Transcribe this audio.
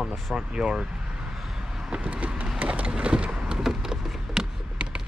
On the front yard.